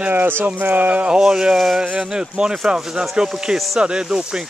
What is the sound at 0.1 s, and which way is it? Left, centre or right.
Speech, right.